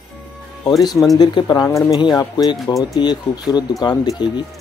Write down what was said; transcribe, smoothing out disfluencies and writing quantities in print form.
और इस मंदिर के प्रांगण में ही आपको एक बहुत ही खूबसूरत दुकान दिखेगी।